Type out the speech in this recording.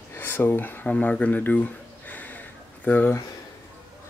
So I'm not gonna do the